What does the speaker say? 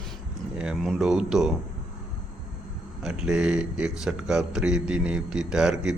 એ મુંડો હતો એટલે એક છંટકાવ 30 દીની હતી ધાર.